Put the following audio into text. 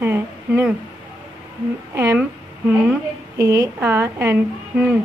N M M A R N.